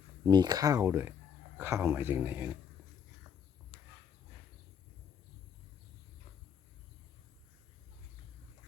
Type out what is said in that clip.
มีข้าวด้วย ข้าวมาจากไหนเนี่ย